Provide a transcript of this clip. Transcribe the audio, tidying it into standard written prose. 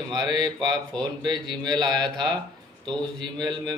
हमारे पास फ़ोन पे जीमेल आया था, तो उस जीमेल में।